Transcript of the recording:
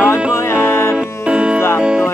Nói với em rằng tôi.